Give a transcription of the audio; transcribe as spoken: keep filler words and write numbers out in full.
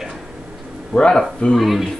We're out of food.